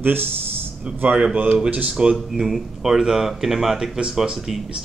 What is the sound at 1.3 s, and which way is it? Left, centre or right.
Speech, right.